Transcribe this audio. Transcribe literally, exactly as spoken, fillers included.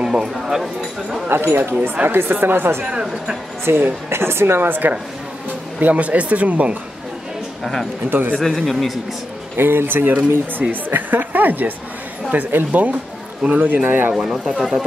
Un bong. Aquí, aquí, es- aquí esto está más fácil. Sí, es una máscara. Digamos, este es un bong. Ajá. Entonces, Es el señor Misix. El señor Mixis. Yes. Entonces, el bong, uno lo llena de agua, ¿no? Ta, ta, ta, ta.